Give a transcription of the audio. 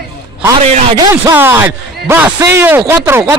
Hari na against side. Vacío, 4, 4.